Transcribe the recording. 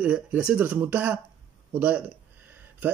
إلى سدرة المنتهى وده.